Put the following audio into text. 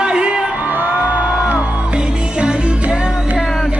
Right here. Baby, are you down, down?